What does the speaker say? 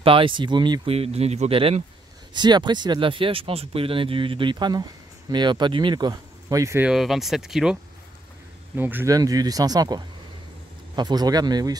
Pareil, s'il vomit, vous pouvez lui donner du Vogalène. Si après, s'il a de la fièvre, je pense que vous pouvez lui donner du Doliprane, hein. Mais pas du 1000 quoi. Moi, il fait 27 kilos. Donc je lui donne du 500 quoi. Enfin, faut que je regarde, mais oui,